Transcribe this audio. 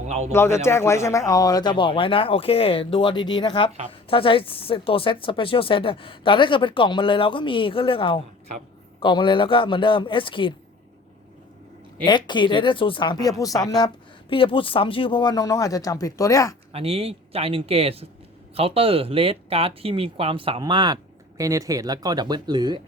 ของเรา เราจะแจ้งไว้ใช่ไหมอ๋อ เราจะบอกไว้นะ โอเค ดูดีๆนะครับ ครับ ถ้าใช้ตัวเซต special set อะแต่ถ้าเกิดเป็นกล่องมันเลยเราก็มีก็เลือกเอา ครับ กล่องมันเลยแล้วก็เหมือนเดิม S ขีด X ขีด S 03พี่จะพูดซ้ำนะครับ พี่จะพูดซ้ำชื่อเพราะว่าน้องๆอาจจะจำผิดตัวเนี้ย อันนี้จ่าย1 gauge counter rest การ์ดที่มีความสามารถ penetrate แล้วก็ double หรือ